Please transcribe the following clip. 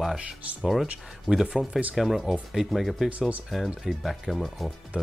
storage, with a front face camera of 8 megapixels and a back camera of